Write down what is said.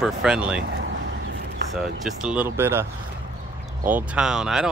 Friendly. So just a little bit of old town.